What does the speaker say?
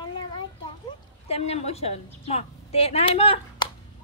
ចាំញ៉ាំអុយច្រើនមកទេដៃមក។